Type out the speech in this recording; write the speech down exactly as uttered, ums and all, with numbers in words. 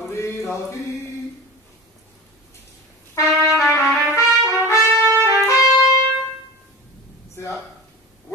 C'est.